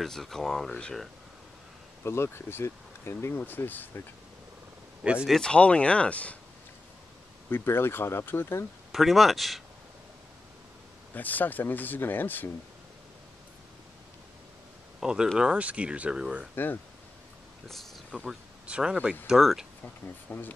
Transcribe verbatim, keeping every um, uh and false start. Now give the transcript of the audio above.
Hundreds of kilometers here. But look, is it ending? What's this? Like, why is it? It's it's hauling ass. We barely caught up to it then? Pretty much. That sucks. That means this is gonna end soon. Oh, there there are skeeters everywhere. Yeah. It's but we're surrounded by dirt. Fuck, my phone is.